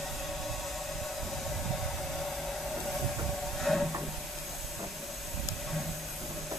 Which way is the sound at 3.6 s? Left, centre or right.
Centre.